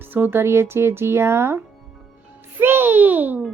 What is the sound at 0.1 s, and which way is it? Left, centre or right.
A child's voice, right.